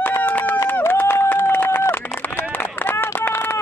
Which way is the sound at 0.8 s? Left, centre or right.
Left.